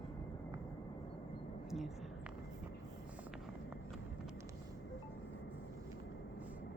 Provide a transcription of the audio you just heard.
นี่ค่ะ